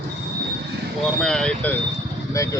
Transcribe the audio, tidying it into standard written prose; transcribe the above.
ഓർമ്മയായിട്ട് ഇന്നേക്ക്.